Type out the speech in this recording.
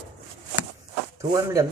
Thu hăm liêm.